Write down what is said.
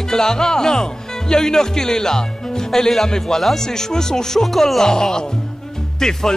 Clara? Non. Il y a une heure qu'elle est là. Elle est là, mais voilà, ses cheveux sont chocolat. Oh, t'es folle.